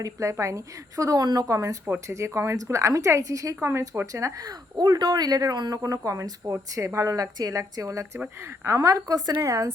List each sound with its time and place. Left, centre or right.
0.0 s a woman's voice: right
3.6 s a woman's voice: right
4.0 s a woman's voice: right
9.4 s a woman's voice: right